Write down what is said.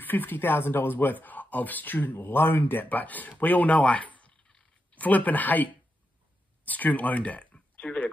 $50,000 worth of student loan debt, but we all know I flip and hate student loan debt.